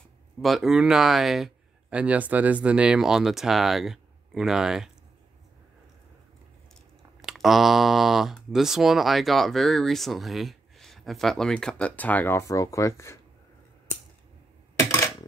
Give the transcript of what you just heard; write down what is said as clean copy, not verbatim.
But Unai, and yes, that is the name on the tag, Unai. This one I got very recently. In fact, let me cut that tag off real quick.